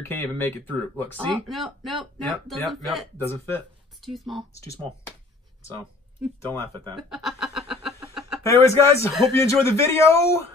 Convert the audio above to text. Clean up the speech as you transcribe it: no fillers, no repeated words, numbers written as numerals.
Can't even make it through. Look, see? Oh, no, no, no, doesn't fit. Yep, doesn't fit. It's too small. It's too small. So don't laugh at that. Anyways, guys, hope you enjoyed the video.